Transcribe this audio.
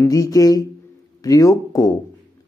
हिंदी के प्रयोग को।